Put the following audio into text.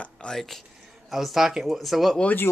Like, I was talking. So what would you